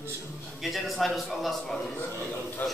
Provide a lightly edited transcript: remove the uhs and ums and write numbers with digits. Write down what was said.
Geceniz hayırlı olsun. Allah'a ısmarladık.